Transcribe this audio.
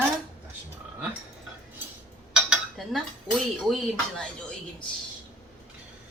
다시마. 됐나? 오이 김치 나야지, 오이 김치.